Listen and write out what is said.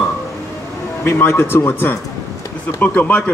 Meet Micah 2 and 10. This is the book of Micah.